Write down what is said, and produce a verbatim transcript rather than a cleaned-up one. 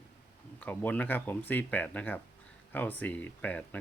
เข้าบนนะครับผม สี่แปด นะครับ เข้า สี่แปด